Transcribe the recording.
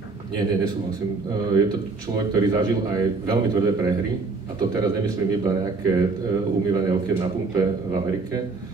Nie, nesúhlasím. Je to človek, ktorý zažil aj veľmi tvrdé prehry, a to teraz nemyslím iba nejaké umývanie okien na pumpe v Amerike.